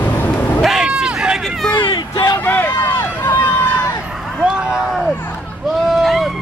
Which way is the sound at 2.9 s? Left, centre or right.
Left.